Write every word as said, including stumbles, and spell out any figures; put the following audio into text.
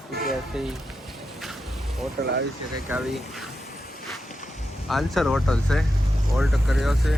ત્યાંથી હોટલ આવી છે કંઈક આવી, આન્સર હોટલ છે. હોલ્ટ કર્યો છે.